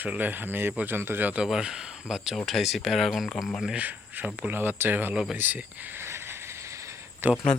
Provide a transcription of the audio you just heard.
আসলে আমি এই পর্যন্ত যতবার বাচ্চা উঠাইছি প্যারাগন কোম্পানির সবগুলো বাচ্চাই ভালো পাইছি। তো আপনাদের।